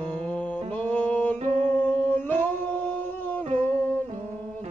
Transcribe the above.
La la la la la.